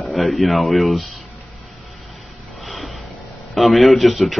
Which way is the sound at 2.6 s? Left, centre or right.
Centre.